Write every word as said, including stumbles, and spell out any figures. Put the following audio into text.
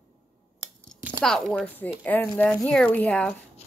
It's not worth it. And then here we have.